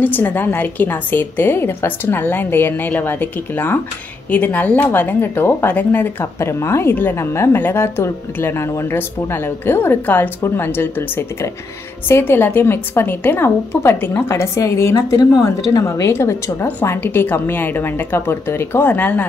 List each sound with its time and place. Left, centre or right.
0.0 s a woman's voice: left
6.4 s a woman's voice: left
8.9 s a woman's voice: left
16.8 s a woman's voice: left
18.9 s speech: left